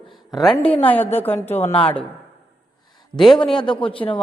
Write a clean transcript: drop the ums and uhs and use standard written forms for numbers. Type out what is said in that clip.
రండి నా యొద్దకు అంటూ ఉన్నాడు. దేవుని యొద్దకు వచ్చిన.